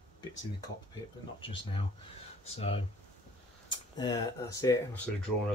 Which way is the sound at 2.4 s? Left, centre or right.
Left.